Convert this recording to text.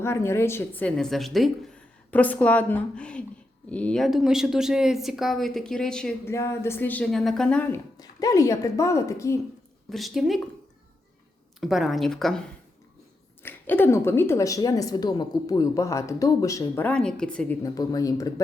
Гарні речі — це не завжди проскладно. І я думаю, що дуже цікаві такі речі для дослідження на каналі. Далі я придбала такий вершківник Баранівка. Я давно помітила, що я несвідомо купую багато довбиша і баранівки, це видно по моїм придбанням.